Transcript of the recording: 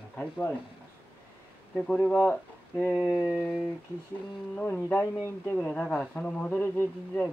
タイプ R になります。で、これは、機神の2代目インテグラだから、そのモデル時代。